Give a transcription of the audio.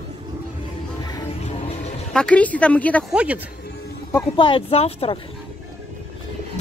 А Кристи там где-то ходит, покупает завтрак.